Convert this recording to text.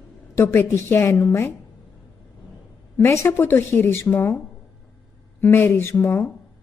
Το πετυχαίνουμε μέσα από το χειρισμό, μερισμό.